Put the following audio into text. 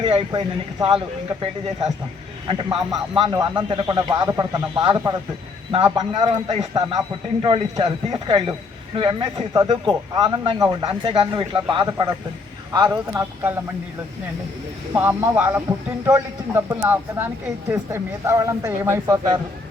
అయిపోయింది నీకు చాలు, ఇంకా పెళ్లి చేసేస్తాం అంటే, మా అమ్మ, అమ్మ నువ్వు అన్నం తినకుండా బాధపడుతున్నావు, బాధపడద్దు, నా బంగారం అంతా ఇస్తా, నా పుట్టింటోళ్ళు ఇచ్చారు, తీసుకెళ్ళు, నువ్వు ఎంఎస్సి చదువుకో, ఆనందంగా ఉండు, అంతేగాని నువ్వు ఇట్లా బాధపడద్దు. ఆ రోజు నాకు కళ్ళ నీళ్ళు వచ్చినాయండి. మా అమ్మ వాళ్ళ పుట్టింటోళ్ళు ఇచ్చిన డబ్బులు నా ఒక్కదానికే ఇచ్చేస్తే మిగతా వాళ్ళంతా ఏమైపోతారు?